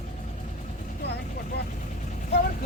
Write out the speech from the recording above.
ว่ามันปวดบ่ เพราะมัน